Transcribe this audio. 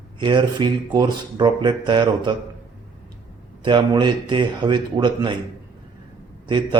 Air fill course droplet तयार होतात, त्यामुळे ते हवेत उडत नाही. ते.